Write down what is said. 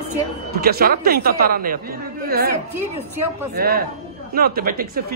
Porque a senhora tem tataraneto. Tem que ser filho seu para ser. Não, vai ter que ser filho.